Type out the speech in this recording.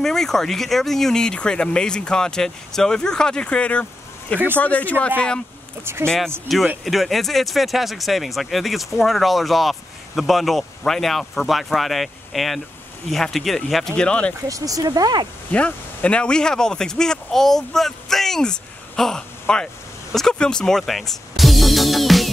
Memory card. You get everything you need to create amazing content. So if you're a content creator, if you're part of the HUI fam, man, do it. Do it. It's fantastic savings. Like, I think it's $400 off the bundle right now for Black Friday, and you have to get it. You have to get on it. Christmas in a bag. Yeah. And now we have all the things. We have all the things. Oh, all right. Let's go film some more things.